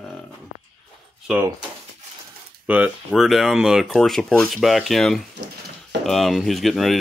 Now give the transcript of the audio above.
But we're down, the core supports back in. He's getting ready.